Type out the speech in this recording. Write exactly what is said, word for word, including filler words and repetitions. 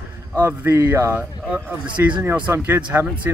of the uh, of the season. You know, some kids haven't seen.